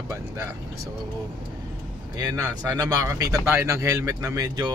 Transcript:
Banda. So, ayan na. Sana makakita tayo ng helmet na medyo